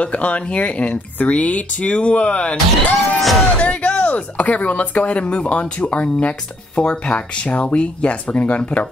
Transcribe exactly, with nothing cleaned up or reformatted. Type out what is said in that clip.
Look on here, and in three, two, one. Oh, there he goes! Okay, everyone, let's go ahead and move on to our next four pack, shall we? Yes, we're gonna go ahead and put our